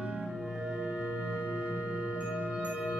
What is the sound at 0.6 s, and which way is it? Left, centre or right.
Music, right.